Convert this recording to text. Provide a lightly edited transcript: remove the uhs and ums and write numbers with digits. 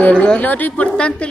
Y lo otro importante.